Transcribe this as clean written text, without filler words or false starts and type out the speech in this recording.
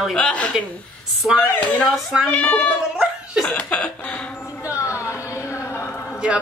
Like fucking slime, you know, slime. Yep.